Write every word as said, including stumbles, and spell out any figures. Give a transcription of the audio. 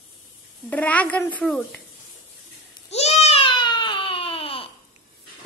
Dragon fruit.